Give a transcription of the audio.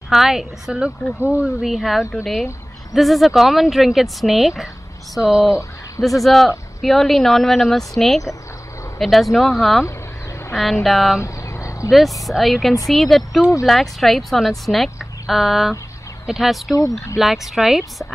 Hi, so look who we have today. This is a common trinket snake. So this is a purely nonvenomous snake. It does no harm. And this you can see the two black stripes on its neck. It has two black stripes.